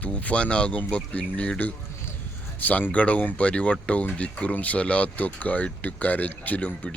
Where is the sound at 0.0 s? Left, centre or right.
Left.